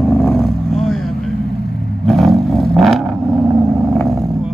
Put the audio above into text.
Oh yeah, baby.